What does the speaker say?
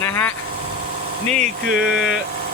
นะฮะ นี่คือ